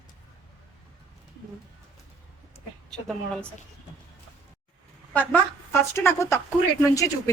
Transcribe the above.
Okay, చూద్దాం model sir. Padma, first నాకు తక్కువ రేట్ నుంచి చూపి.